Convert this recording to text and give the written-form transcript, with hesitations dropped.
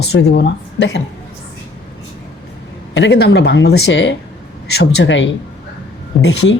আশ্রয় দিব না। দেখেন, এটা কিন্তু আমরা বাংলাদেশে সব জায়গায় দেখি।